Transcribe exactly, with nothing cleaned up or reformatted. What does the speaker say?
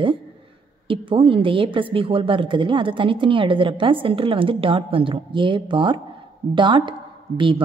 இப்போது இந்த A plus B whole bar இருக்குது இல்லையா, அதை தனித்தனியாக எழுதுகிறப்ப சென்டரில் வந்து டாட் வந்துடும். A bar dot B.